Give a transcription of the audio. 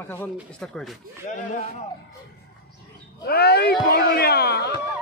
এখন ষ্টাৰ্ট কৰি দিওঁ। এই বলবলীয়া।